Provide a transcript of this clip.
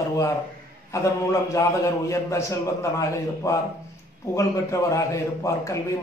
தருவார். அதன் மூலம் ஜாதகர் உயர்ந்த செல்வந்தனாக இருப்பார், புகழ் பெற்றவராக இருப்பார், கல்வி.